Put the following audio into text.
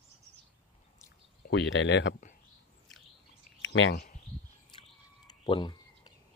คุยได้เลยครับ แมง ปน